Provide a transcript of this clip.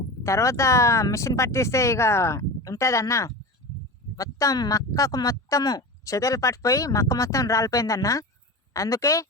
తర్వాత మిషన్ పట్టిస్తే ఇక ఉంటుందన్న. మొత్తం మక్కకు మొత్తము చెదలు పట్టిపోయి మక్క మొత్తం రాలిపోయిందన్న. అందుకే.